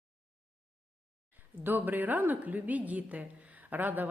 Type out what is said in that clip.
Добрий ранок, любі діти! Рада